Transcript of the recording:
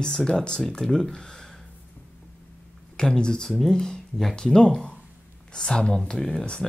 スがついてる紙包み焼きのサーモンという意味ですね。